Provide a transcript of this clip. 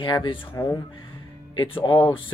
His home, it's all.